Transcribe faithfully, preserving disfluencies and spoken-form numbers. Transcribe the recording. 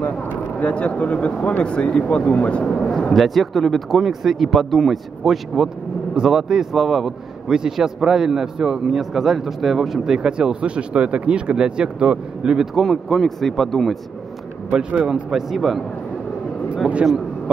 Для тех, кто любит комиксы, и подумать. Для тех, кто любит комиксы и подумать. Очень, вот золотые слова. Вот вы сейчас правильно все мне сказали, то, что я, в общем-то, и хотел услышать, что эта книжка для тех, кто любит комиксы и подумать. Большое вам спасибо. В общем,